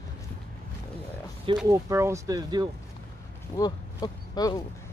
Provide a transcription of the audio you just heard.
Till Operon Studio. Wow.